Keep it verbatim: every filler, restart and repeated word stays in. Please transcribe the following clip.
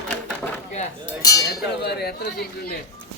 எத்தனை பாரு, எத்தனை சுருட்டுன்னு.